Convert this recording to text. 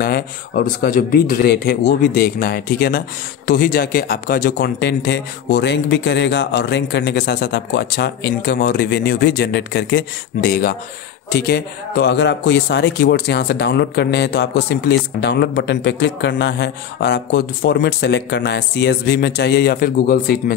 है और उसका जो बिड रेट है वो भी देखना है, ठीक है ना। तो ही जाके आपका जो कंटेंट है वो रैंक भी करेगा और रैंक करने के साथ साथ आपको अच्छा इनकम और रेवेन्यू भी जनरेट करके देगा, ठीक है। तो अगर आपको ये सारे कीवर्ड्स यहाँ से डाउनलोड करने हैं तो आपको सिंपली इस डाउनलोड बटन पे क्लिक करना है और आपको फॉर्मेट सेलेक्ट करना है, CSV में चाहिए या फिर गूगल सीट में।